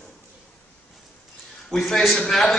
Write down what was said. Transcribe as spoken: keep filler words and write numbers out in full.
We face a badly